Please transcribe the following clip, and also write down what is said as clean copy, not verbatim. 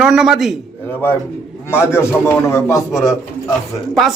নর না মাদি? এটা ভাই মাদির সম্ভাবনা ভাই 5 পরে আছে। 5।